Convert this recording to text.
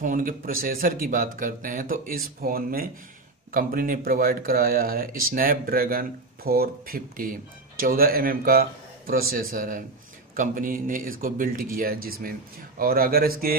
Phone के processor की बात करते हैं तो इस फ़ोन में कंपनी ने प्रोवाइड कराया है स्नैपड्रैगन 450 14 mm का प्रोसेसर है, कंपनी ने इसको बिल्ड किया है जिसमें। और अगर इसके